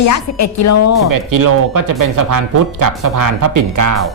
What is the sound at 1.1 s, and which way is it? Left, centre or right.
Speech, right.